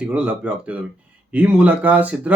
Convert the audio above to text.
ಲಭ್ಯವಾಗ್ತಿದ್ದಾವೆ. ಈ ಮೂಲಕ.